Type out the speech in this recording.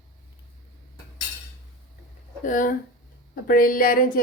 അപ്പോഴെല്ലാവരും.